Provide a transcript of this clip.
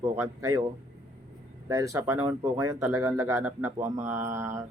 Po kayo. Dahil sa panahon po ngayon, talagang laganap na po ang mga